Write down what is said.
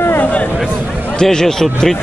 Теже со три.